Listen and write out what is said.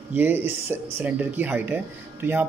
ये इस सिलेंडर की हाइट है। तो यहाँ।